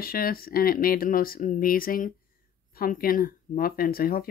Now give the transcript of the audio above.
And it made the most amazing pumpkin muffins. I hope you